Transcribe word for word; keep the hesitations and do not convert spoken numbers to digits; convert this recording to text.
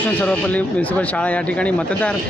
Sarvepalli municipal शाळा या ठिकाणी मतदार.